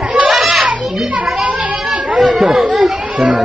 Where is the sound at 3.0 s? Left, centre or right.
Right.